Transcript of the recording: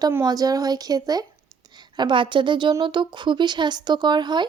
মজার হয় খেতে, আর বাচ্চাদের জন্য তো খুবই স্বাস্থ্যকর হয়।